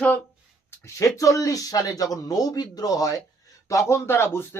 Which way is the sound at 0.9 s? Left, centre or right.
Left.